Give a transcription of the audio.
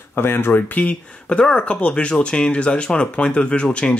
of Android P. But there are a couple of visual changes. I just want to point those visual changes